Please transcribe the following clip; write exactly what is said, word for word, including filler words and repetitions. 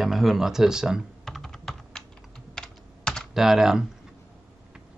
Med hundratusen. Där är den.